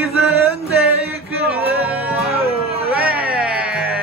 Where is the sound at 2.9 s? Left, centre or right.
Centre.